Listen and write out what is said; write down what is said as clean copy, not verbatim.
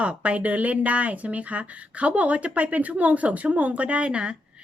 ออกไปเดินเล่นได้ใช่ไหมคะ เขาบอกว่าจะไปเป็นชั่วโมง2 ชั่วโมงก็ได้นะ